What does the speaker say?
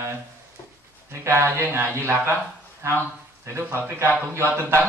Thích Ca với ngài Di Lặc đó, không? Thì Đức Phật Thích Ca cũng do tinh tấn.